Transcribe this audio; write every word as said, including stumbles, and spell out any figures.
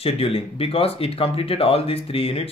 Scheduling, because it completed all these three units.